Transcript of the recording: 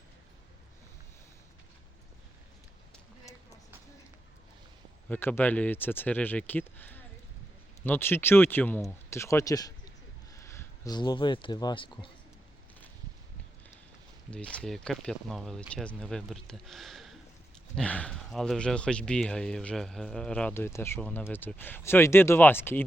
Викабелюється цей рижий кіт. Ну чуть-чуть йому. Ти ж хочеш зловити Ваську. Дивіться, яке п'ятно величезне вибрите. Але вже хоч бігає, вже радує те, що вона витримає. Все, йди до Васьки.